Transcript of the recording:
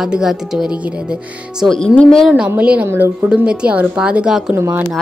பாதுகாத்துட்டு வருகிறது. ஸோ இனிமேலும் நம்மளே நம்மளோட குடும்பத்தையும் அவர் பாதுகாக்கணுமானால்.